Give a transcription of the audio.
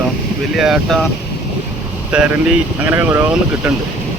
വലിയ ഏട്ട, തെരണ്ടി അങ്ങനെയൊക്കെ ഓരോന്ന് കിട്ടുന്നുണ്ട്.